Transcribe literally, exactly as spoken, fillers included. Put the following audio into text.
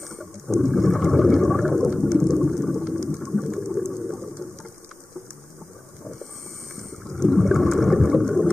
(no speech)